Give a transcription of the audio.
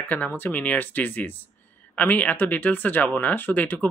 একটা নাম হচ্ছে মিনিয়ার্স ডিজিজ। আমি এত ডিটেলসে যাব না, শুধু এটুকু।